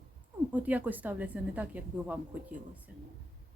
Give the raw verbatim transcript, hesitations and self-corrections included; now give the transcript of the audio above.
Ну, от якось ставляться не так, як би вам хотілося.